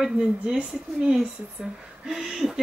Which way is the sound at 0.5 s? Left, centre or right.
Centre.